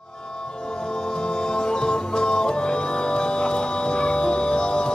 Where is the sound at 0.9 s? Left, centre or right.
Left.